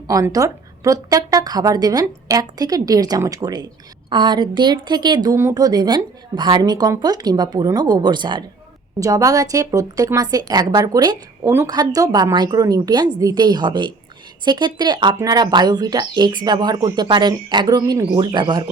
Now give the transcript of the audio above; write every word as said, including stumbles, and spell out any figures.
অন্তর প্রত্যেকটা খাবার দেবেন এক থেকে দেড় চামচ করে, আর দেড় থেকে দু মুঠো দেবেন ভার্মি কম্পোস্ট কিংবা পুরনো গোবর সার। জবা গাছে প্রত্যেক মাসে একবার করে অনুখাদ্য বা মাইক্রোনিউট্রিয়েন্টস দিতেই হবে। সেক্ষেত্রে আপনারা বায়োভিটা এক্স ব্যবহার করতে পারেন, অ্যাগ্রোমিন গোল্ড ব্যবহার।